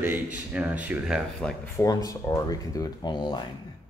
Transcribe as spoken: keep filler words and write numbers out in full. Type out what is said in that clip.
They, uh, she would have like the forms, or we can do it online.